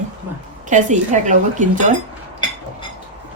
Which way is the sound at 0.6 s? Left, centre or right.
Right.